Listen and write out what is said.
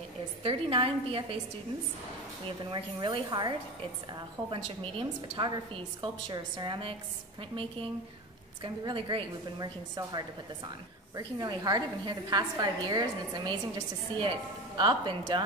It is 39 BFA students. We have been working really hard. It's a whole bunch of mediums: photography, sculpture, ceramics, printmaking. It's going to be really great. We've been working so hard to put this on. Working really hard. I've been here the past 5 years, and it's amazing just to see it up and done.